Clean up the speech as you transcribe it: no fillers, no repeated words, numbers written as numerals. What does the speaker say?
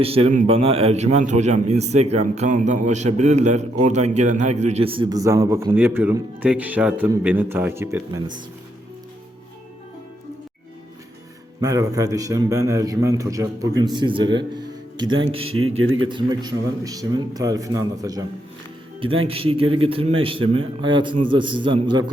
Kardeşlerim bana Ercüment Hocam Instagram kanalından ulaşabilirler. Oradan gelen herkese ücretsiz yıldızname bakımını yapıyorum. Tek şartım beni takip etmeniz. Merhaba kardeşlerim, ben Ercüment Hoca. Bugün sizlere giden kişiyi geri getirmek için olan işlemin tarifini anlatacağım. Giden kişiyi geri getirme işlemi hayatınızda sizden uzaklaşan